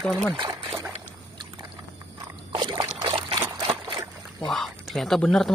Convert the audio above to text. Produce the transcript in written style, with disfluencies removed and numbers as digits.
Teman-teman. Wah, ternyata benar.